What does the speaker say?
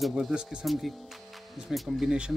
ज़बरदस्त किस्म की इसमें कम्बिनेशन।